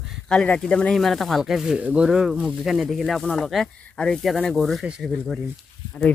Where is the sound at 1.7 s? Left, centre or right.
Centre.